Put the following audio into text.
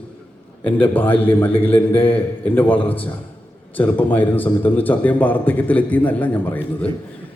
എന്റെ ബാല്യം അല്ലെങ്കിൽ എന്റെ വളർച്ച ചെറുപ്പമായിരുന്ന സമയത്ത്, എന്ന് വെച്ചാൽ അദ്ദേഹം വാർദ്ധക്യത്തിലെത്തിയെന്നല്ല ഞാൻ പറയുന്നത്.